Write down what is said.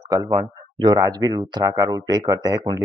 कलवंत जो राजवीर लूथरा का role play करते हैं कुंडली।